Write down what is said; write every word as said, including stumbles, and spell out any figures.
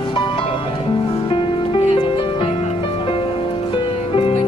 พี่แอร์จากเวิร์คพอยท์ค่ะ ใช่เป็น